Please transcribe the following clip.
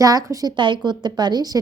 যা খুশি তাই করতে পারি।